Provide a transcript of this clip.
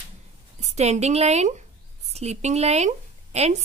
Standing line, sleeping line and